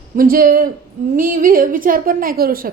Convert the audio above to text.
म्हणजे मी विचार पण नाही करू शकत.